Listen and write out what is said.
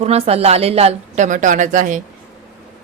पूर्ण असा लाल लाल टोमॅटो आणायचा आहे.